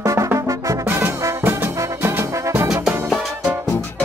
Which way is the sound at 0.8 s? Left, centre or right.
Right.